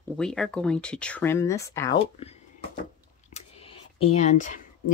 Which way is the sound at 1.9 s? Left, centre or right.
Left.